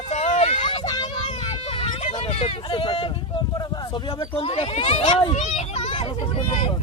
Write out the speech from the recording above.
না, না, ছবি হবে কোন জায়গা থেকে? এই!